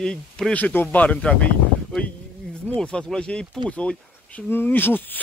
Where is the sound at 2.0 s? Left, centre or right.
Left.